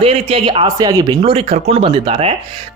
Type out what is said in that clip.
ಅದೇ ರೀತಿಯಾಗಿ ಆಸೆಯಾಗಿ ಬೆಂಗಳೂರಿಗೆ ಕರ್ಕೊಂಡು ಬಂದಿದ್ದಾರೆ.